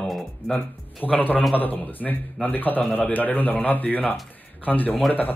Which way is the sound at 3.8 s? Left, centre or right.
Left.